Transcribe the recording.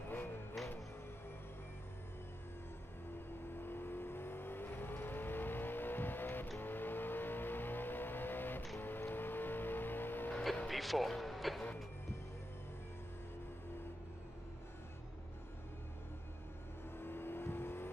P4.